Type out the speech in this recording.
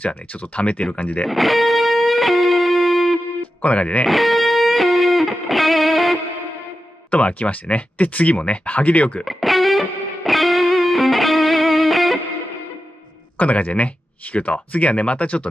じゃあね、ちょっと溜めてる感じで。こんな感じでね。とまあ来ましてね。で、次もね、歯切れよく。こんな感じでね、弾くと。次はね、またちょっと